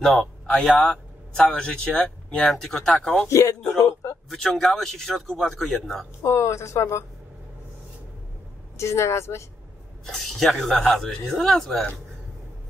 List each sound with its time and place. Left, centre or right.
0.0 s a man's voice: centre
3.3 s speech: left
4.3 s speech: centre
6.2 s speech: left
8.7 s a woman's voice: left
10.0 s speech: centre